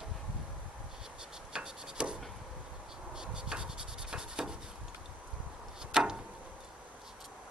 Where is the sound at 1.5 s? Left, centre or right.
Centre.